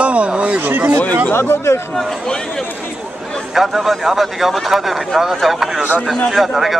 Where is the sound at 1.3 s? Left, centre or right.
Left.